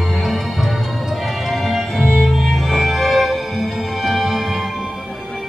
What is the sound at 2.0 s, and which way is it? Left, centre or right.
Music, centre.